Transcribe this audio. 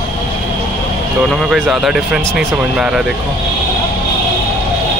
दोनों में कोई ज़्यादा डिफरेंस नहीं समझ में आ रहा। देखो।